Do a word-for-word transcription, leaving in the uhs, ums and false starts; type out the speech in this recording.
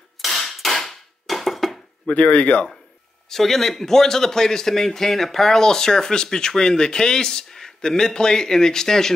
But there you go. So again, the importance of the plate is to maintain a parallel surface between the case, the mid plate, and the extension.